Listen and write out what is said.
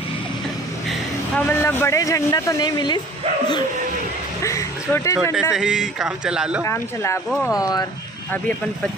हमन ला बड़े झंडा तो नहीं मिलिस, छोटे झंडा से ही काम चला लो। काम चलाबो। और अभी अपन